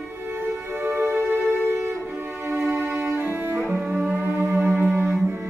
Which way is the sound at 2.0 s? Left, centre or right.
Right.